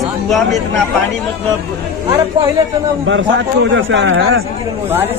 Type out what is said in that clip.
कुआं में इतना पानी, मतलब अरे पहले तो ना बरसात की वजह से आया है। बारिश।